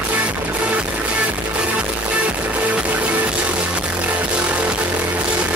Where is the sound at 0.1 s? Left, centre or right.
Right.